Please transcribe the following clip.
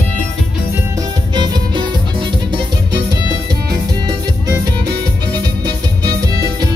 (no speech)